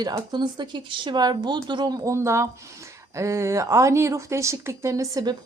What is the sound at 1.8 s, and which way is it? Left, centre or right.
Speech, right.